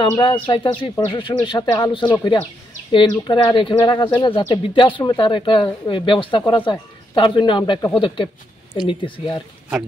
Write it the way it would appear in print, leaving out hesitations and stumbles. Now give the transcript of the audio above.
আমরা চাইতাছি প্রশাসনের সাথে আলোচনা করিয়া এই লোকটারে আর এখানে রাখা যায় না, যাতে বৃদ্ধাশ্রমে তার একটা ব্যবস্থা করা যায়, তার জন্য আমরা একটা পদক্ষেপ নিতেছি আর কি।